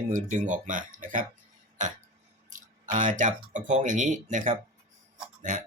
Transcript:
มือดึงออกมานะครับ จับประคองอย่างนี้นะครับ นะ